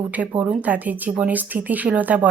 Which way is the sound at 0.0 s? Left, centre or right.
Centre.